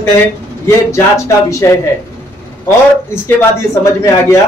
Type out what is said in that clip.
कहे ये जांच का विषय है। और इसके बाद ये समझ में आ गया।